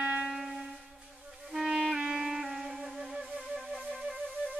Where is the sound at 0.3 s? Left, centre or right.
Centre.